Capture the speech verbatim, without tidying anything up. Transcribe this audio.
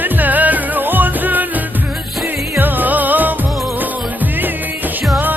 O zülfü siyahı.